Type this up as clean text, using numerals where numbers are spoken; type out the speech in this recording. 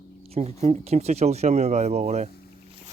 Çünkü kimse çalışamıyor galiba oraya.